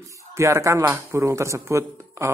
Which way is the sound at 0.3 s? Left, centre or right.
Right.